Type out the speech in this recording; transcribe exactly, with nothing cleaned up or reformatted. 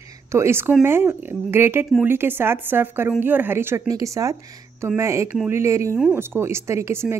तो इसको मैं ग्रेटेड मूली के साथ सर्व करूँगी और हरी चटनी के साथ। तो मैं एक मूली ले रही हूँ, उसको इस तरीके से मैं।